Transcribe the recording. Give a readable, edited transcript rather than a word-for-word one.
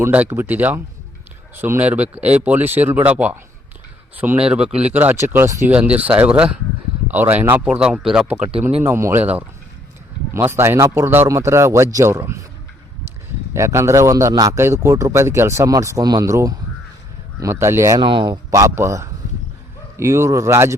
ಗುಂಡು ಹಾಕಿಬಿಟ್ಟಿದ್ಯಾ, ಸುಮ್ಮನೆ ಇರ್ಬೇಕು. ಏಯ್ ಪೊಲೀಸ್ ಇರ್ಲಿ ಬಿಡಪ್ಪ, ಸುಮ್ಮನೆ ಇರ್ಬೇಕು, ಇಲ್ಲಿಕ್ರ ಆಚೆ ಕಳಿಸ್ತೀವಿ ಅಂದಿರು ಸಾಹೇಬ್ರ. ಅವ್ರು ಐನಾಪುರದವ್ ಪಿರಪ್ಪ ಕಟ್ಟಿಮನಿ, ನಾವು ಮೂಳೆದವ್ರು. ಮಸ್ತ್ ಐನಾಪುರದವ್ರು ಮಾತ್ರ ವಜ್ಜ ಅವರು. ಯಾಕಂದ್ರೆ ಒಂದು 4-5 ಕೋಟಿ ರೂಪಾಯ್ದು ಕೆಲಸ ಮಾಡಿಸ್ಕೊಂಬಂದರು. ಮತ್ತು ಅಲ್ಲಿ ಏನೋ ಪಾಪ ಇವರು ರಾಜ.